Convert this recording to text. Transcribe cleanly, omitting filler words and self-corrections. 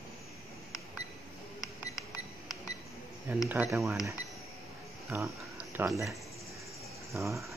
Nhấn thoát ra ngoài này. Đó, chọn đây. Đó.